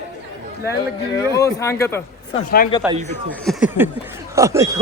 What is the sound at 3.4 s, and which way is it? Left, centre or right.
A man's voice, centre.